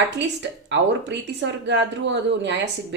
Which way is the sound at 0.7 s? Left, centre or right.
Right.